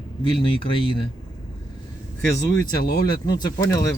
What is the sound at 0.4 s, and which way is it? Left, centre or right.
Speech, left.